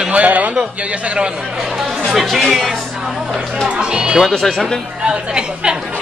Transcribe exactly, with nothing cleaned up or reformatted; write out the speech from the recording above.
¿Está grabando? Ya, ya está grabando. Say cheese. You want to say something?